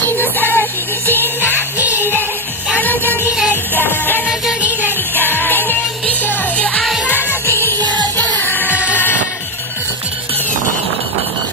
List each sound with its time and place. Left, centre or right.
0.0 s music: left
1.8 s music: right
2.8 s music: left
7.4 s music: left
7.9 s music: left